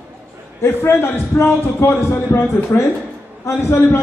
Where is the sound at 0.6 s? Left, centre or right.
Left.